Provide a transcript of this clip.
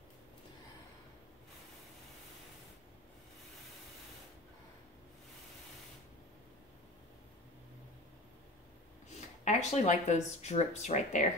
I actually like those drips right there.